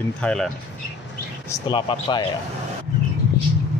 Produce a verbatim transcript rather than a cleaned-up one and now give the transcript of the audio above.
In Thailand. Setelah Pattaya.